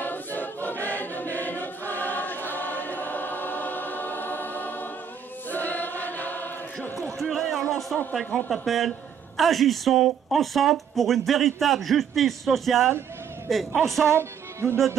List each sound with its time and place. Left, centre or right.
0.0 s choir: left
7.0 s a sound: centre
8.1 s speech: centre
8.5 s speech: centre
14.0 s speech: right